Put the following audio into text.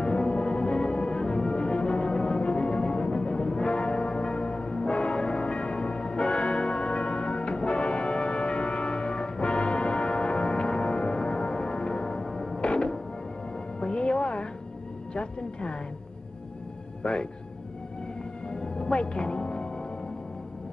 Well, here you are, just in time. Thanks. Wait, Kenny.